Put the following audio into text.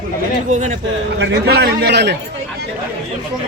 ನಿಂತ್ಕೊಳ್ಳಿ.